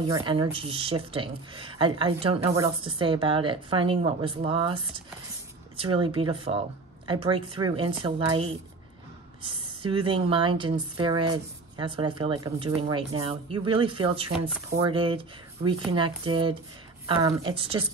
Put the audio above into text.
Your energy shifting. I don't know what else to say about it. Finding what was lost. It's really beautiful. I break through into light, soothing mind and spirit. That's what I feel like I'm doing right now. You really feel transported, reconnected. It's just